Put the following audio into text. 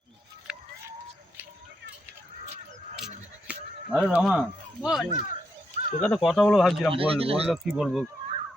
আরে রমা, বল। তোকে তো কথা বলবো ভাবছিলাম, বললো কি বলবো।